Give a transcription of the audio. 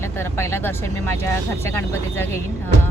तर पहिला दर्शन मी माझ्या घरच्या गणपतीचं घेईन.